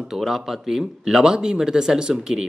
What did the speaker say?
තෝරාපත්වීම් ලබා දීමටද සැලසුම් කිරීම.